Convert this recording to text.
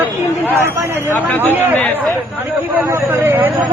3 দিন খাবার পায় না, রেল লাইন দিয়ে। মানে কি বলবো আপনারে?